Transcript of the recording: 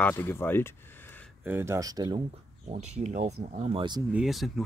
Harte Gewalt Darstellung. Und hier laufen Ameisen. Nee, es sind nur